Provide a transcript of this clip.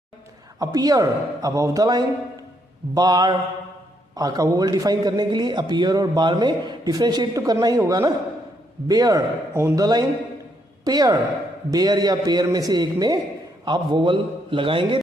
Appear above the line, bar आ का vowel define करने के लिए अपीयर और बार में डिफ्रेंशिएट तो करना ही होगा ना। Bear on the line, pair, bear या पेयर में से एक में आप वोवल लगाएंगे।